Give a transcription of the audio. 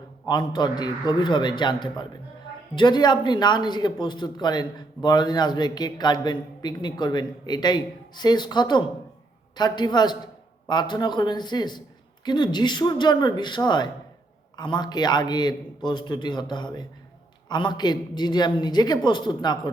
অন্তর দিয়ে গভীরভাবে জানতে পারবেন। যদি আপনি না নিজেকে প্রস্তুত করেন, বড়দিন আসবে, কেক কাটবেন, পিকনিক করবেন, এটাই শেষ, খতম। 31st প্রার্থনা করবেন, শেষ। কিন্তু যিশুর জন্মের বিষয় আমাকে আগে প্রস্তুতি হতে হবে। আমাকে যদি আমি নিজেকে প্রস্তুত না করতে